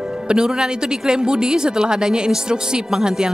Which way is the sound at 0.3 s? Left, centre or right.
Centre.